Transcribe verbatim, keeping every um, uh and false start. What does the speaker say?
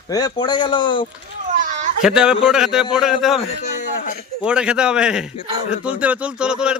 এ পড়ে গেল। খেতে হবে, পুরোটা খেতে হবে, পুরোটা খেতে হবে, পুরোটা খেতে হবে। এটা তুলতে হবে, তুল, তোলো, তোলো।